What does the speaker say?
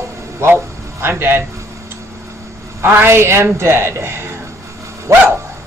Well, I'm dead. I am dead. Well.